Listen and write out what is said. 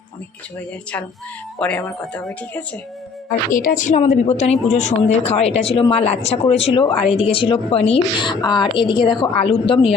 অনেক কিছু হয়ে যায়। ছাড়ো, পরে আবার কথা হবে, ঠিক আছে? আর এটা ছিল আমাদের বিপত্তারিণী পুজোর সন্ধ্যের খাবার। এটা ছিল মা লাচ্ছা করেছিল, আর এদিকে ছিল পনির, আর এদিকে দেখো আলুর দম।